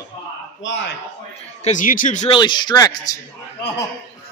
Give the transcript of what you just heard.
Why? Because YouTube's really strict. Oh.